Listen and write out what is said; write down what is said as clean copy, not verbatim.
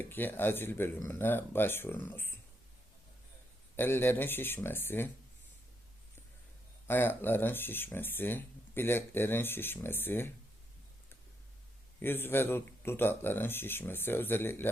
Acil bölümüne başvurunuz. Ellerin şişmesi, ayakların şişmesi, bileklerin şişmesi, yüz ve dudakların şişmesi, özellikle.